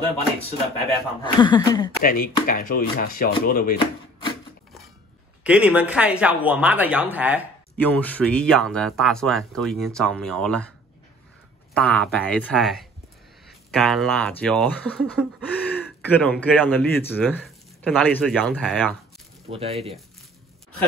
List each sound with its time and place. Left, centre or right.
1.2 s speech: centre
2.0 s speech: left
5.4 s speech: centre
11.7 s speech: centre
19.5 s speech: centre